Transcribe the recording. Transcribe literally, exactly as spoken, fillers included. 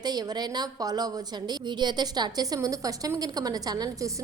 అయితే ఎవరైనా follow అవ్వచ్చండి. Video అయితే స్టార్ట్ చేసే ముందు ఫస్ట్ టైం కనుక మన ఛానల్ చూస్తున్న.